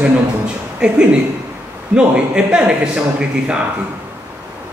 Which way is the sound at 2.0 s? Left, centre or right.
Centre.